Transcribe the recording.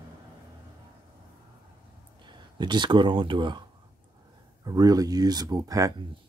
They just got onto a really usable pattern.